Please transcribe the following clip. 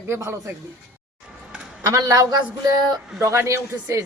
ভালো থাকবে। আমার লাউ গাছগুলো ডগা নিয়ে উঠেছে।